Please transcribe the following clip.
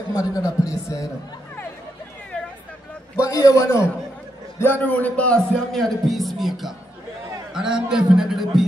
Mad in another place, you know. But here we now, the unruly boss and me are the peacemaker. And I'm definitely the peacemaker.